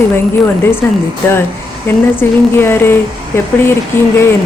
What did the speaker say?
சிவங்கி ஒன்றை சந்தித்தார். என்ன சிவிங்கியாரே, எப்படி இருக்கீங்க?